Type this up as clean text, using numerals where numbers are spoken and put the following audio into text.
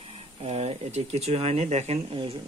এটি কিছুই হয়নি, দেখেন।